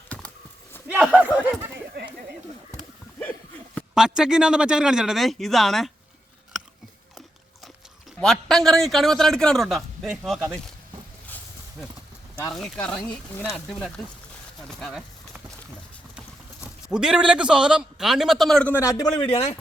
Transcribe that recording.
പച്ചക്കിനാന്ന് പച്ചക്കറി കാണിച്ചിട്ടുണ്ടേ. ഇതാണ് വട്ടം കറങ്ങി കണിമത്തൻ എടുക്കണുണ്ടോ? ദേ നോക്കാം, ദേ കറങ്ങി കറങ്ങി ഇങ്ങനെ അടിപൊളിയായിട്ട് എടുക്കാവേ. പുതിയൊരു വീഡിയോയിലേക്ക് സ്വാഗതം. കാണിമത്തമ്മ എടുക്കുന്ന ഒരു അടിപൊളി വീഡിയോ ആണ്.